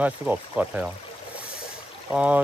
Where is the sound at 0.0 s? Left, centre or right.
Centre.